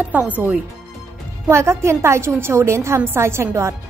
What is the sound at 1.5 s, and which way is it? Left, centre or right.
Speech, right.